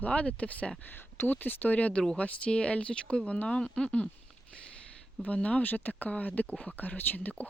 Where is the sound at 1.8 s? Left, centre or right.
Left.